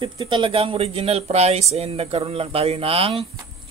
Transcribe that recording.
50 talaga ang original price and nagkaroon lang tayo ng